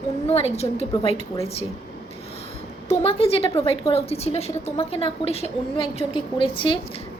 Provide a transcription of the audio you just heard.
অন্য আরেকজনকে প্রোভাইড করেছে। তোমাকে যেটা প্রোভাইড করা উচিত ছিল সেটা তোমাকে না করে সে অন্য একজনকে করেছে।